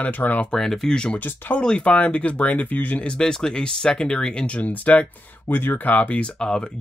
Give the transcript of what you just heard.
Of turn off Branded Fusion, which is totally fine because Branded Fusion is basically a secondary engine in this deck with your copies of